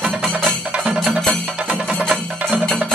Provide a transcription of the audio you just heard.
(no speech)